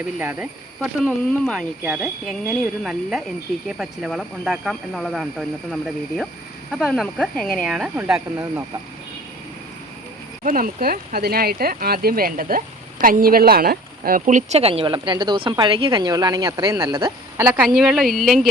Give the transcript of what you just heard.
ഇല്ലാതെ പുറത്തുനിന്നൊന്നും വാങ്ങിക്കാതെ എങ്ങനെയൊരു നല്ല NPK പച്ചിലവളം ഉണ്ടാക്കാം എന്നുള്ളതാണ് കേട്ടോ ഇന്നത്തെ നമ്മുടെ വീഡിയോ. അപ്പോൾ അത് നമുക്ക് എങ്ങനെയാണ് ഉണ്ടാക്കുന്നത് നോക്കാം. അപ്പോൾ നമുക്ക് അതിനായിട്ട് ആദ്യം വേണ്ടത് കഞ്ഞിവെള്ളമാണ്. പുളിച്ച കഞ്ഞിവെള്ളം, 2 ദിവസം പഴകിയ കഞ്ഞിവെള്ളമാണെങ്കിൽ അത്രയും നല്ലത്. അല്ല കഞ്ഞിവെള്ളം ഇല്ലെങ്കിൽ